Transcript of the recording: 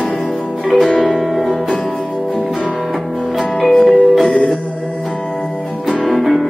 Did I?